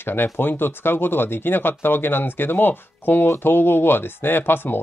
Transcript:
しかね、ポイントを使うことができなかったわけなんですけども、今後、統合後はですね、パスモ。